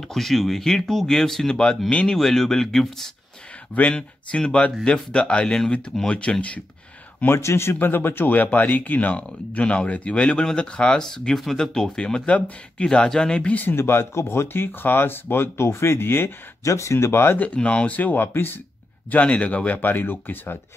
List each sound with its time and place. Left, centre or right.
0.0 s speech: centre
1.5 s speech: left
2.1 s speech: centre
3.9 s speech: left
7.2 s a man's voice: left
7.8 s speech: left
8.4 s speech: left
9.1 s speech: left
13.7 s a man's voice: left
17.6 s speech: left
17.9 s speech: left
18.2 s speech: left
19.0 s speech: left
19.8 s speech: left